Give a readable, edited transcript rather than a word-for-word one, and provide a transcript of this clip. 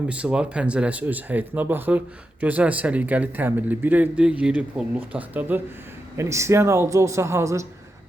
Kombisi var, pəncərəsi öz həyətinə baxır. Gözəl, səliqəli, təmirli bir evdir. Yeri polluq taxtadır. Yəni istəyən alıcı olsa hazır.